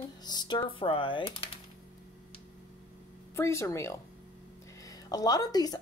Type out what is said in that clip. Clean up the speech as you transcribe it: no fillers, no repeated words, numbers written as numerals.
Stir fry freezer meal. A lot of these